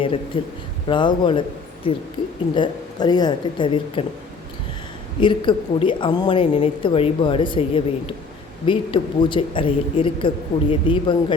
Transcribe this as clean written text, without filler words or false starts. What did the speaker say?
நேரத்தில் ராகுகாலத்திற்கு இந்த பரிகாரத்தை தவிர்க்கணும். இருக்கக்கூடிய அம்மனை நினைத்து வழிபாடு செய்ய வேண்டும். வீட்டு பூஜை அறையில் இருக்கக்கூடிய தீபங்கள்.